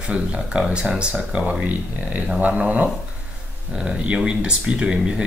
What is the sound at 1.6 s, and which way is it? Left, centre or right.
Speech, right.